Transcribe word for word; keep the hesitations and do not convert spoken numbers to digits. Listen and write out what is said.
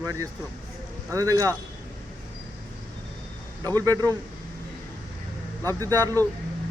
Demand చేస్తున్నాం. అదేవిధంగా double bedroom లబ్ధిదారులు.